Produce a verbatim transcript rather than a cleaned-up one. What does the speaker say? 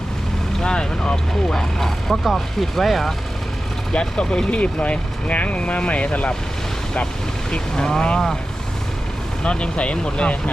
ใช่ มันออกคู่อะ ประกอบผิดไว้เหรอ ยัดเข้าไปรีบหน่อย ง้างออกมาใหม่สลับกับพลิก อ๋อ น็อตยังใส่ไม่หมดเลย